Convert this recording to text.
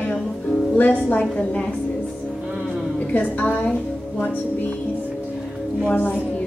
Am less like the masses because I want to be more like you.